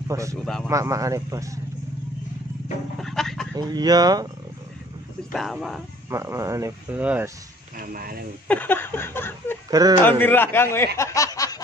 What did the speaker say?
Bos utama. Mak-makane bos. Iya, Utama. Mak-makane bos. Namanya Ger. Hampir rakang kowe.